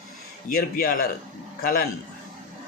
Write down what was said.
இயற்பியலாளர் கலன்.